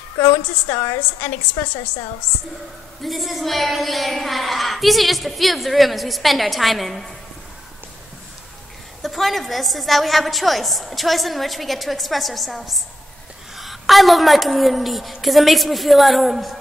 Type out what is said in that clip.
Grow into stars, and express ourselves. This is where we learn how to act. These are just a few of the rooms we spend our time in. The point of this is that we have a choice in which we get to express ourselves. I love my community because it makes me feel at home.